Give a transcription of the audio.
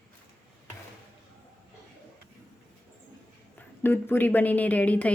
દૂધપુરી બનીને રેડી થઈ.